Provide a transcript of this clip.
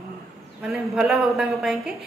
ମାନେ ଭଲ ହଉ ତାଙ୍କ ପାଇଁକି।